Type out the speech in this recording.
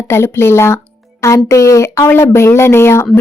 ತಲುಪಲಿಲ್ಲ. ಅಂತೆಯೇ ಅವಳ ಬೆಳ್ಳನೆಯ.